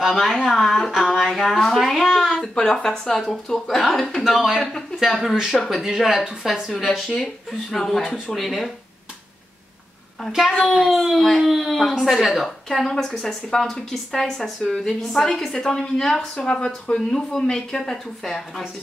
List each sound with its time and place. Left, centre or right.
0.0 s speech: centre
2.4 s a woman's voice: centre
6.7 s speech: centre
10.7 s speech: centre
12.6 s a woman's voice: centre